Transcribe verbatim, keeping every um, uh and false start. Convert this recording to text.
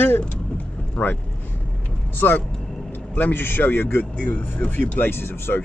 Right. So, let me just show you a good a few places of social.